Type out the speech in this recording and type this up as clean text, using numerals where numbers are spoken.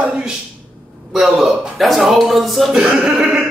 Well, look. That's a whole nother subject.